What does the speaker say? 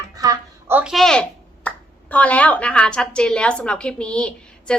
นะคะโอเค พอแล้วนะคะ ชัดเจนแล้วสำหรับคลิปนี้